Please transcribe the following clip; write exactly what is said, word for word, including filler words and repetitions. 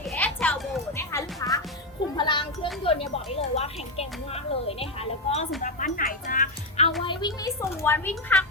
S Turbo นะคะลูกค้าขุมพลังเครื่องยนต์เนี่ยบอกได้เลยว่าแข็งแกร่งมากเลยนะคะ แล้วก็สำหรับบ้านไหนจะเอาไว้วิ่งในสวนวิ่งพัก